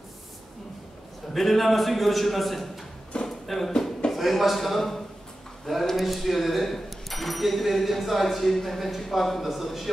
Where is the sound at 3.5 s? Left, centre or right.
Centre.